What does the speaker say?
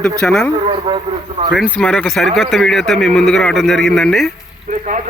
YouTube channel. Friends, మరొక సరికొత్త వీడియోతో మీ ముందుకు రావడం జరిగిందండి.